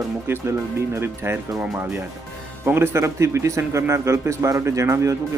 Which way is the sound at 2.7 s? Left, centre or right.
Right.